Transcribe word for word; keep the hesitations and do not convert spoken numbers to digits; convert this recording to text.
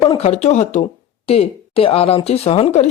પણ ખર્ચો હતો તે તે આરામથી સહન કરી.